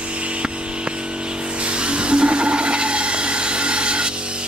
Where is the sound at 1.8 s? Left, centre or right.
Right.